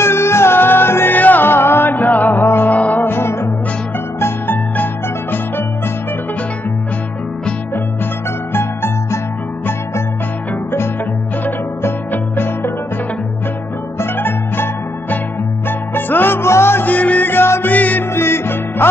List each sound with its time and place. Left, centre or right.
0.0 s music: left
2.3 s music: left
2.7 s music: left
3.1 s music: left
8.5 s music: left
13.9 s music: left
16.8 s music: left
17.3 s music: left
18.1 s music: left